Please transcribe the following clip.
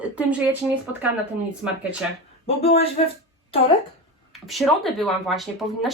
Tym, że ja cię nie spotkałam na tym Leeds Markecie. Bo byłaś we wtorek? W środę byłam właśnie, powinnaś.